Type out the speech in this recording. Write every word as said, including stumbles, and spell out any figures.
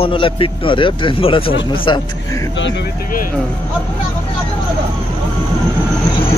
मनुलाई पिट्नु अरे हो ट्रेनबाट झर्नु साथ। झर्नु बित्तिकै।